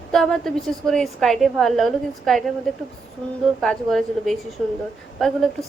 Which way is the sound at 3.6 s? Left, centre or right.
Centre.